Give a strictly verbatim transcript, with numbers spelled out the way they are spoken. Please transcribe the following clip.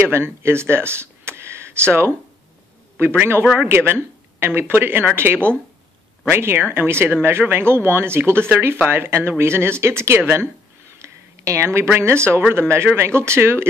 Given is this. So we bring over our given and we put it in our table right here, and we say the measure of angle one is equal to thirty-five, and the reason is it's given. And we bring this over, the measure of angle two